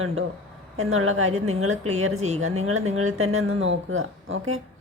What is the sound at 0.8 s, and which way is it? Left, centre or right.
A woman's voice, right.